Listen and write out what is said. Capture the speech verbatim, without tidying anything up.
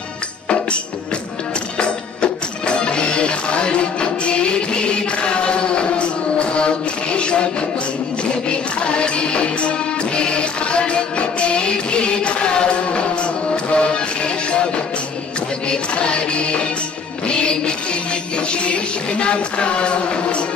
मैं आरती तेरी गाऊं केशव कुंज बिहारी, मैं आरती तेरी गाऊं केशव कुंज बिहारी, मैं नित नित शीश नवाऊं।